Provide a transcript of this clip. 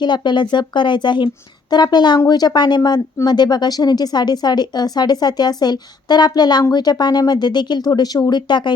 आपल्याला जप करायचा आहे. तर आपल्याला आंघोळीच्या पाण्यामध्ये बघा, शनीची साडेसाती असेल तर आपल्याला आंघोळीच्या पाण्यामध्ये देखील थोडीशी उडीद टाकायची.